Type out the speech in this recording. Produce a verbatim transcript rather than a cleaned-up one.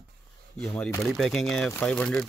ये हमारी बड़ी पैकिंग है, फाइव हंड्रेड।